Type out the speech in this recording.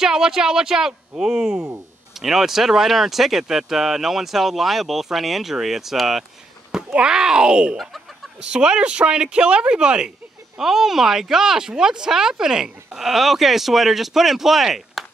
Watch out, watch out, watch out! Ooh. You know, it said right on our ticket that no one's held liable for any injury. It's, wow! Sweater's trying to kill everybody! Oh my gosh, what's happening? Okay, Sweater, just put it in play.